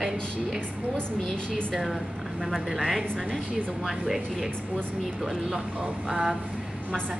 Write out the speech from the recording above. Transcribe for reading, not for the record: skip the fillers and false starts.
And she exposed me, she's my mother lah, this one, she's the one who actually exposed me to a lot of masakan.